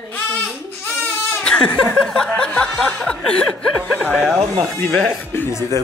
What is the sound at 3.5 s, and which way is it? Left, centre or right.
Speech, centre.